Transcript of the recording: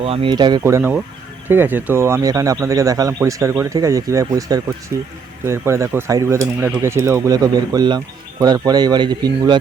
আমি এটাকে করে নেবো, ঠিক আছে। তো আমি এখানে আপনাদেরকে দেখালাম পরিষ্কার করে, ঠিক আছে, কীভাবে পরিষ্কার করছি। তো এরপরে দেখো সাইডগুলোতে নোংরা ঢুকেছিলো, ওগুলোকে বের করলাম। করার পরে এবার এই যে পিনগুলো।